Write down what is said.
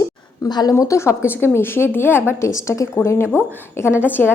ভালো মতো সব কিছুকে মিশিয়ে দিয়ে একবার টেস্টটাকে করে নেব। এখানে একটা চেরা।